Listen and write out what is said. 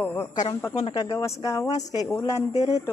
Karon pa ko nakagawas-gawas kay ulan dire.